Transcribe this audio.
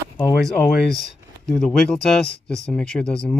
Always, always do the wiggle test just to make sure it doesn't move.